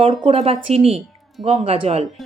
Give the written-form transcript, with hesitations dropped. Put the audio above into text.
শর্করা বা চিনি, গঙ্গা জল।